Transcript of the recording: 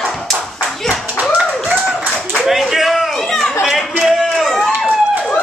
Thank you! Thank you!